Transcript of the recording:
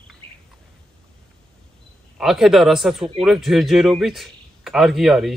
აქედან რასაც უყურებ ჯერჯერობით კარგი არის.